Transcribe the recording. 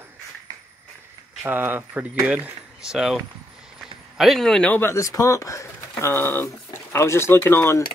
Pretty good. So I didn't really know about this pump. I was just looking on.